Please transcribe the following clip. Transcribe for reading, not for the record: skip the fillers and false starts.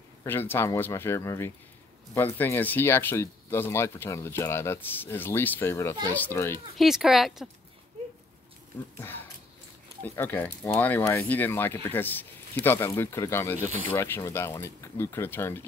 Which at the time was my favorite movie. But the thing is, he actually doesn't like Return of the Jedi. That's his least favorite of his three. He's correct. Okay. Well, anyway, he didn't like it because he thought that Luke could have gone in a different direction with that one. Luke could have turned